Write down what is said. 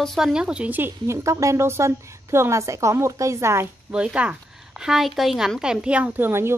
Xuân nhé cô chú anh chị, những cốc đen đô xuân thường là sẽ có một cây dài với cả hai cây ngắn kèm theo, thường là như.